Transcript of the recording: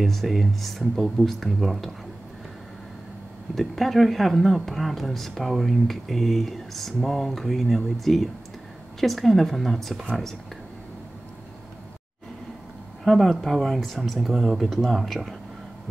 Is a simple boost converter. The battery have no problems powering a small green LED, which is kind of not surprising. How about powering something a little bit larger?